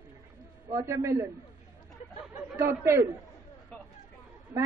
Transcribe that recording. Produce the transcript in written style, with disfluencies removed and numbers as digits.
Watermelon. Cocktail.